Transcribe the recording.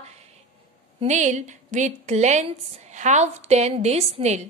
Nail with length half than this nail.